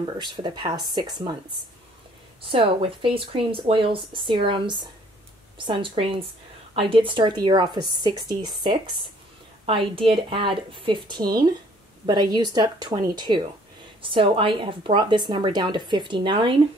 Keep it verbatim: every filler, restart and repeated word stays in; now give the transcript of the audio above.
Numbers for the past six months. So with face creams, oils, serums, sunscreens, I did start the year off with sixty-six. I did add fifteen, but I used up twenty-two. So I have brought this number down to fifty-nine.